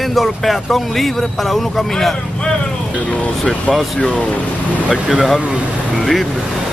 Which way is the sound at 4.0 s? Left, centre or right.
Left.